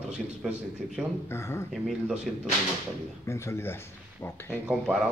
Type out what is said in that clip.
400 pesos de inscripción y 1,200 de mensualidad. Mensualidad, ok. En comparado.